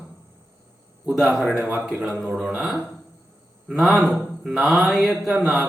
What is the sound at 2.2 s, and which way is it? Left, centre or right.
Speech, centre.